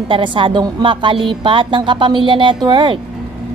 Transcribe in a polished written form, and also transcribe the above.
Interesadong makalipat ng Kapamilya Network.